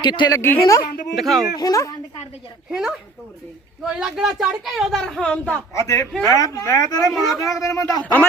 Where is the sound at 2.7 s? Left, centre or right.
Centre.